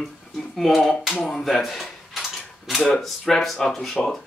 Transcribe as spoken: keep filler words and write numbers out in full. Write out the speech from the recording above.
More, more on that. The straps are too short.